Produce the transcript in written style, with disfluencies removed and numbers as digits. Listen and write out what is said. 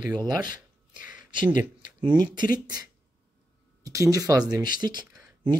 Şimdi nitrit ikinci faz demiştik.